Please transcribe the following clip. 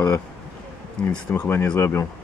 Ale nic z tym chyba nie zrobią.